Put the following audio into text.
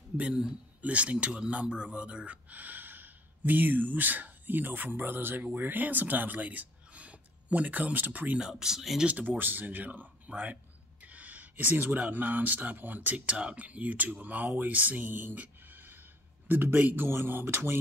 Been listening to a number of other views, you know, from brothers everywhere and sometimes ladies, when it comes to prenups and just divorces in general, right? It seems without nonstop on TikTok and YouTube, I'm always seeing the debate going on between